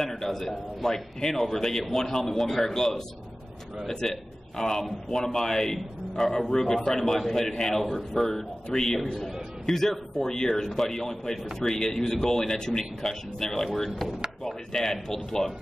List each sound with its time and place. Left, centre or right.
0.0 s a man's voice: centre